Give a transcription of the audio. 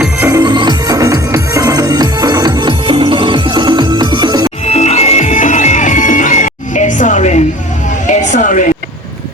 SRM. SRM.